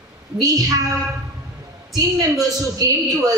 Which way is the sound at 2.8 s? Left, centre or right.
Right.